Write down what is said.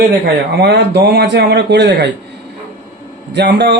দেখাই, আমরা দম আছে, আমরা করে দেখাই যে আমরা।